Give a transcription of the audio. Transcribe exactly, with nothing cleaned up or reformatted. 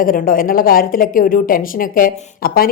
രുണ്ടോ എന്നുള്ള കാര്യത്തിലൊക്കെ ഒരു ടെൻഷനൊക്കെ അപ്പാനി.